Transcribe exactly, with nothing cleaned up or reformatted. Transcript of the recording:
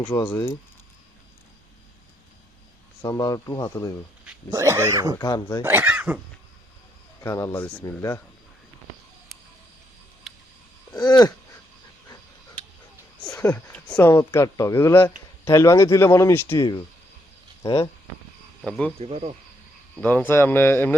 অংশ আছে, চামড়া একটু হাতে লইব। বিসমিল্লাহির রহমানির রহিম। খান যাই খান, আল্লাহ বিসমিল্লাহ। এহ, চমৎকার টক। এগুলা ঠেল ভাঙে তুলে মনে মিষ্টি হইব। হ্যাঁ আব্বু, ধরেন চাই আপনি এমনি।